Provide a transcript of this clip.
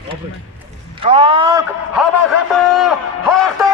Խաղ համախմբում։